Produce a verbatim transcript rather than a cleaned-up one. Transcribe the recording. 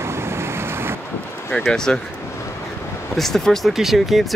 Alright guys, so this is the first location we came to.